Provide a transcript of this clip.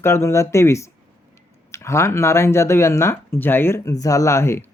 2023 हा नारायण जाधव यांना जाहीर झाला आहे.